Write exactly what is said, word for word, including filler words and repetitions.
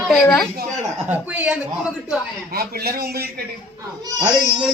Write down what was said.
ആ പിള്ളേരെ മുമ്പിൽ ഇരിക്കട്ടെ.